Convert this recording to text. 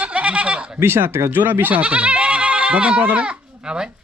20,000 টাকা। 20,000 টাকা জোড়া, 20,000 টাকা। দরদাম করা যাবে? হ্যাঁ ভাই।